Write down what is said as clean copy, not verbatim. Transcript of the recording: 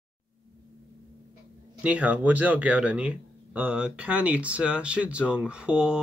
你好，我叫高德尼。看你车是中国。